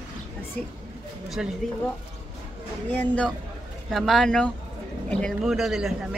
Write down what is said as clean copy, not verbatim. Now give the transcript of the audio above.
Así, como yo les digo, poniendo la mano en el muro de los lamentos.